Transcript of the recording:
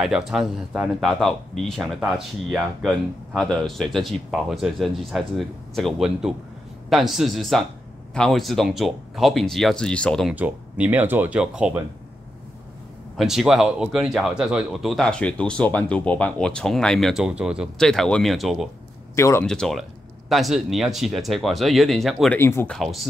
掉，它才能达到理想的大气压跟它的水蒸气饱和水蒸气才是这个温度。但事实上，它会自动做，考丙级要自己手动做，你没有做就扣分。很奇怪，好，我跟你讲，好，再说我读大学、读硕班、读博班，我从来没有做过这台，我也没有做过，丢了我们就走了。但是你要记得这块，所以有点像为了应付考试。